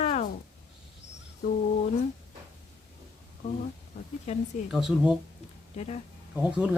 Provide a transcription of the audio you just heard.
0 โอ้ยขอพี่เขียนสิ 906 เดี๋ยวนะ 960